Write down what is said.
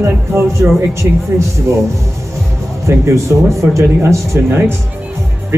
Thailand Cultural Exchange Festival. Thank you so much for joining us tonight.